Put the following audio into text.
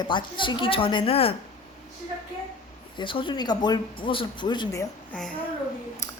마치기 전에는 시작해. 이제 서준이가 무엇을 보여준대요. 네. 하늘놀이.